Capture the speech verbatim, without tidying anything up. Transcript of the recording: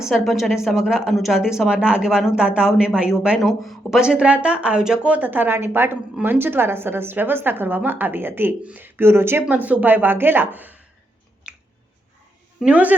સરપંચ અને સમગ્ર અનુજાતિ સમાજના આગેવાનો, દાતાઓ અને ભાઈઓ બહેનો ઉપસ્થિત રહ્યા હતા. આયોજકો તથા રાણીપાટ મંચ દ્વારા સરસ વ્યવસ્થા કરવામાં આવી હતી. Bureau chief Mansukhbhai Vaghela, news.